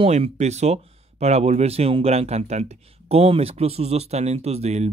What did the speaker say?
Empezó para volverse un gran cantante, cómo mezcló sus dos talentos del